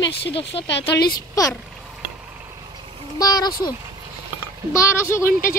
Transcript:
मैसी 245 पर 1200 घंटे।